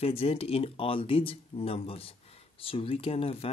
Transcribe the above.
Present in all these numbers. So we can